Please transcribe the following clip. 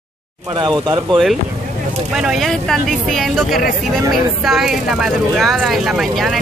Para votar por él. Bueno, ellas están diciendo que reciben mensajes en la madrugada, en la mañana.